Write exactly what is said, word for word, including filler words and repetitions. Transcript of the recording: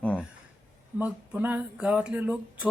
हं. मग पुन्हा गावातले लोक.